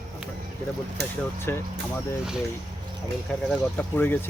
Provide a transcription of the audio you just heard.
যেটা বলতে চাই সেটা হচ্ছে আমাদের যে আবুল খায়ের কাকার ঘরটা পুড়ে গেছে।